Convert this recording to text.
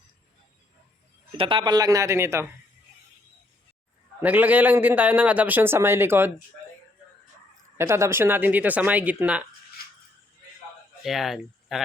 Itatapal lang natin ito. Naglagay lang din tayo ng adaption sa may likod. Ito, adaption natin dito sa may gitna. Ayan.